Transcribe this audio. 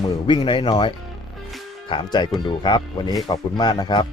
มือวิ่งน้อยๆ ถามใจคุณดูครับ วันนี้ขอบคุณมากนะครับ